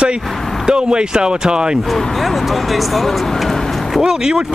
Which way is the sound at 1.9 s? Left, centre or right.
Centre.